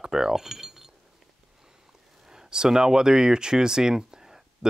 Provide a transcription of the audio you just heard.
Barrel. So now whether you're choosing the